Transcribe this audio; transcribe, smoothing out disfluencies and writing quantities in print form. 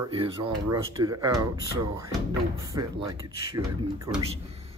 Is all rusted out, so it don't fit like it should. And of course,